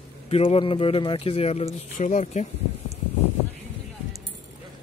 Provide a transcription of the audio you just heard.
Bürolarını böyle merkezi yerlerde tutuyorlar ki.